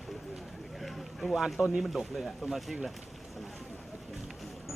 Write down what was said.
เมื่อวานต้นนี้มันดกเลยอะ สมาชิกเลย สมาชิก